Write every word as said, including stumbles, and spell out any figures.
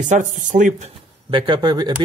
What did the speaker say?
It starts to slip back up a bit.